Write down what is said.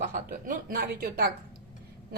Багато. Ну, навіть отак.